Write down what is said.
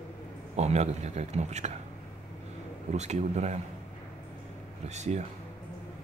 О, мягонькая какая кнопочка. Русские выбираем. Россия.